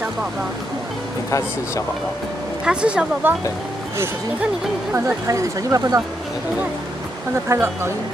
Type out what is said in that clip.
小宝宝。它是小宝宝。它是小宝宝。对。小心！你看，你看，你看。他在拍，小心不要碰到。他在拍老鹰。